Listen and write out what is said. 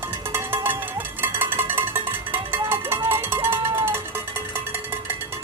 Congratulations!